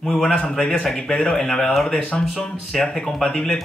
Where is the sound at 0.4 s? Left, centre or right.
Centre.